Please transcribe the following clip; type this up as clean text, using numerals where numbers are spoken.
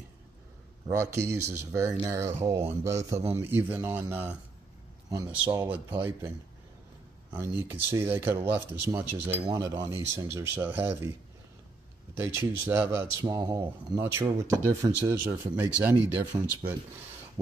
Rotkee uses a very narrow hole on both of them, even on the solid piping. I mean, you can see they could have left as much as they wanted on these things. They're so heavy. But they choose to have that small hole. I'm not sure what the difference is or if it makes any difference, but